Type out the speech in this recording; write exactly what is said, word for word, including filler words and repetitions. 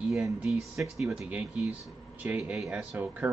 E N D sixty with the Yankees. J A S O Curran.